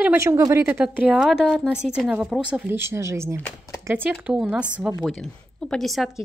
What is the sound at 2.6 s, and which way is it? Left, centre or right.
Speech, right.